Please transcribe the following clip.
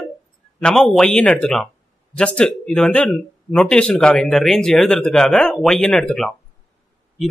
நம்ம ஒய்ன்னு எடுத்துக்கலாம். ஜஸ்ட் இது வந்து நொட்டேஷனுக்காக, இந்த ரேஞ்ச் எழுதுறதுக்காக ஒய்ன்னு எடுத்துக்கலாம்.